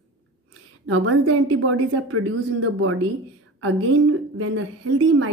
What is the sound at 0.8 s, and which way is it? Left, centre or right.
A woman's voice, right.